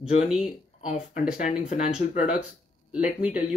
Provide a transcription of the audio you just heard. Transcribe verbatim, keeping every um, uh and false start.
journey of understanding financial products, let me tell you.